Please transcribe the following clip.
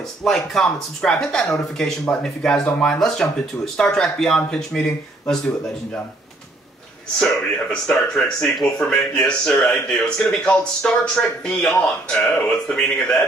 Like, comment, subscribe, hit that notification button if you guys don't mind. Let's jump into it. Star Trek Beyond pitch meeting. Let's do it, ladies and gentlemen. So, you have a Star Trek sequel for me? Yes, sir, I do. It's going to be called Star Trek Beyond. Oh, what's the meaning of that?